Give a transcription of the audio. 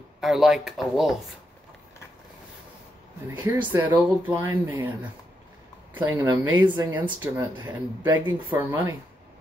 are like a wolf. And here's that old blind man playing an amazing instrument and begging for money.